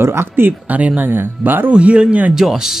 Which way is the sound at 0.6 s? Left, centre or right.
Right.